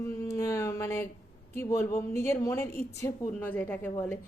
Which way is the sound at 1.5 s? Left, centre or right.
Centre.